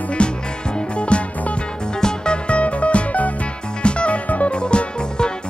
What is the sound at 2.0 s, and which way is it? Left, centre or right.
Music, left.